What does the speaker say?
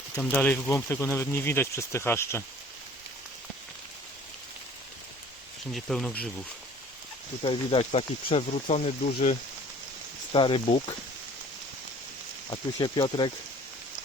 I tam dalej w głąb tego nawet nie widać przez te chaszcze. Wszędzie pełno grzybów. Tutaj widać taki przewrócony, duży, stary buk. A tu się Piotrek